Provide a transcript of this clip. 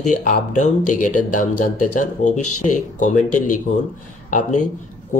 যদি up down টিকিটের দাম জানতে চান অবশ্যই কমেন্টে লিখুন আপনি।